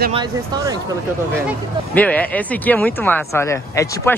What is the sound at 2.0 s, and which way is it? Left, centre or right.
Speech, centre.